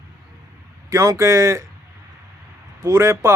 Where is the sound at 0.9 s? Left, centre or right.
Right.